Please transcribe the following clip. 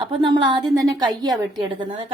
അപ്പം നമ്മൾ ആദ്യം തന്നെ കയ്യാണ് വെട്ടിയെടുക്കുന്നത്.